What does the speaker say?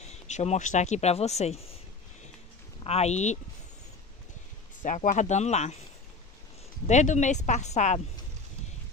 Deixa eu mostrar aqui pra vocês. Aí, aguardando lá. Desde o mês passado.